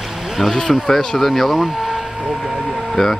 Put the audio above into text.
Now is this one faster than the other one? Oh God, yeah. Yeah.